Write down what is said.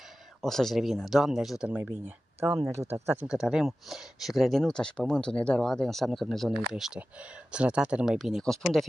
O să-și revină. Doamne ajută numai bine. Doamne ajută, atâta timp cât avem și grădinuța și pământul ne dă roade, înseamnă că Dumnezeu ne iubește. Sănătate, numai bine. Cum spun de